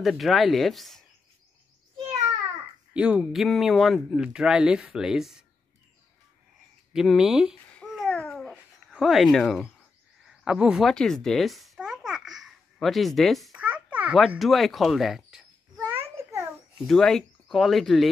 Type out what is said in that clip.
The dry leaves? Yeah. You give me one dry leaf, please. Give me. No. Why no? Abu, what is this? Pata. What is this? Pata. What do I call that? Do I call it leaf?